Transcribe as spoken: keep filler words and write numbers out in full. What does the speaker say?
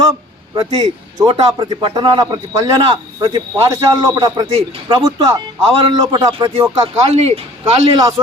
ప్రతి చోట, ప్రతి పట్టణాన, ప్రతి పల్లెన, ప్రతి పాఠశాల లోపల, ప్రతి ప్రభుత్వ ఆవరణ లోపల, ప్రతి ఒక్క కాలనీ కాలనీల.